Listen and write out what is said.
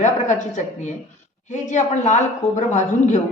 वेगळ्या प्रकारची चटणी आहे. हे जे आपण लाल खोबरं भाजून घेऊ.